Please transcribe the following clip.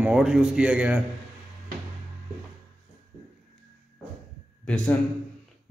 मोड़ यूज़ किया गया है। बेसन।